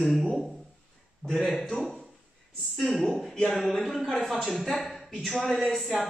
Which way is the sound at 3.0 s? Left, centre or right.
Centre.